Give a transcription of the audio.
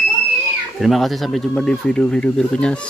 Terima kasih, sampai jumpa di video-video berikutnya.